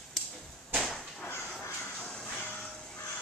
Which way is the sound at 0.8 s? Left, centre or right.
Centre.